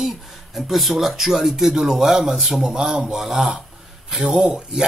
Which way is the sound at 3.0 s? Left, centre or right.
Centre.